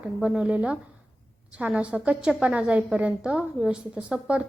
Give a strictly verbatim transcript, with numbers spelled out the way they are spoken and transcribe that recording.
बनवलेलं छान असं कच्चेपणा जाईपर्यंत व्यवस्थित असं परतून.